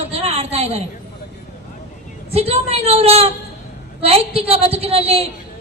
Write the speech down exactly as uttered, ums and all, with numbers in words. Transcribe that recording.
ತರ ಆಡ್ತಾ ಇದ್ದಾರೆ. ಸಿದ್ದರಾಮಯ್ಯನವರ ವೈಯಕ್ತಿಕ ಬದುಕಿನಲ್ಲಿ.